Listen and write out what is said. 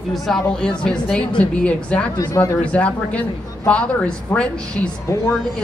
DuSable is his name, to be exact. His mother is African. Father is French. He's born in